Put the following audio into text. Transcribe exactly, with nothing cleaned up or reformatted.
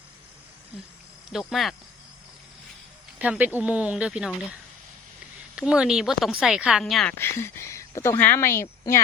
ดกมาก ทำเป็นอุโมงค์เด้อพี่น้องเด้อ ทุกมือนี้บ่ต้องใส่คางยาก บ่ต้องหาไม้ยาก